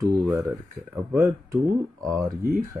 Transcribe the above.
2 வேறு இருக்குது. அப்போ 2 REH.